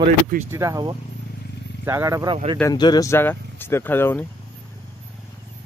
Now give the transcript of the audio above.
ଆମର ଏଇଠି ଫିଷ୍ଟିଟା ହବ। ଜାଗାଟା ପୁରା ଭାରି ଡେଞ୍ଜରିୟସ୍ ଜାଗା, କିଛି ଦେଖାଯାଉନି।